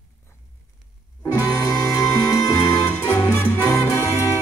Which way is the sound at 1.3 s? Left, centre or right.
Left.